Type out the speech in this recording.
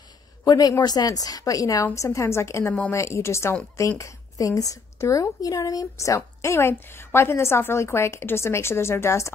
Would make more sense, but you know, sometimes like in the moment, you just don't think things through, you know what I mean? So anyway, wiping this off really quick just to make sure there's no dust.